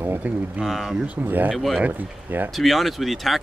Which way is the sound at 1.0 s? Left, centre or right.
Right.